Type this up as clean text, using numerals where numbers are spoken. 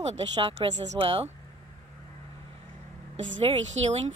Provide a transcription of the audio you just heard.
Of the chakras as well. This is very healing.